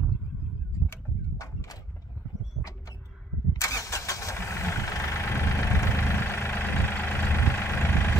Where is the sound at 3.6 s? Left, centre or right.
Left.